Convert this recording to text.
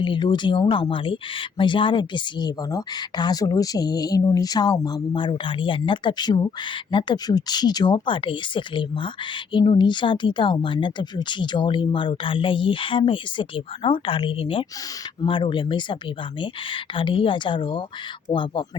လေးလိုချင်အောင်တောင်မှလေမရတဲ့ပစ္စည်းတွေပေါ့နော်။ဒါဆိုလို့ရှိရင်အင်ဒိုနီးရှားအောင်မှာမမတို့ဒါလေးကနတ်တဖြူနတ်တဖြူချီကြောပါတဲ့အစ်စ်ကလေးမှာအင်ဒိုနီးရှားတီးတောင်မှာနတ်တဖြူချီကြောလေးမမတို့ဒါလက်ရေး handmade အစ်စ်တွေပေါ့နော်။ဒါလေးတွေနဲ့မမတို့လည်းမိတ်ဆက်ပေးပါမယ်။ဒါလေးကကြတော့ဟိုပါပေါ့။